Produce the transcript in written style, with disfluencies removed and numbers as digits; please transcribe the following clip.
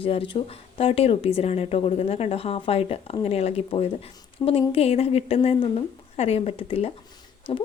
വിചാരിച്ചു. 30 റുപ്പീസിനാണ് കേട്ടോ കൊടുക്കുന്നത്. കണ്ടോ, ഹാഫായിട്ട് അങ്ങനെ ഇളകിപ്പോയത്. അപ്പോൾ നിങ്ങൾക്ക് ഏതാണ് കിട്ടുന്നതെന്നൊന്നും അറിയാൻ പറ്റത്തില്ല. അപ്പോൾ.